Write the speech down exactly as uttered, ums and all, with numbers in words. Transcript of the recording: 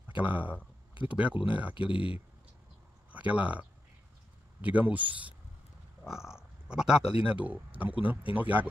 Aquela, aquele tubérculo, né? Aquele, aquela, digamos, a, a batata ali, né? Do, da mucunã em nove água.